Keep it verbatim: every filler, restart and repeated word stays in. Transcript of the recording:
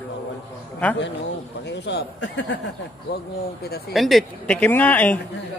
Ha? Yan o, pakiusap. Huwag mo pitasin. Hindi, tikim nga eh.